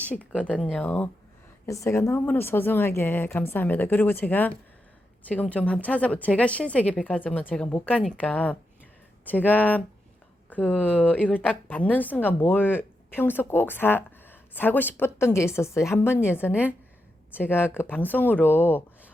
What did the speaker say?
있거든요. 그래서 제가 너무나 소중하게 감사합니다. 그리고 제가 지금 좀 한번 제가 신세계 백화점은 제가 못 가니까 제가 이걸 딱 받는 순간 뭘 평소 꼭 사고 싶었던 게 있었어요. 한 번 예전에 제가 그 방송으로